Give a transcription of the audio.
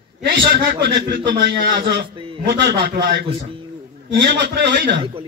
यही सरकारको नेतृत्वमा यहाँ आज मोटर बाटो आएको छ। यहाँ मात्रै होइन।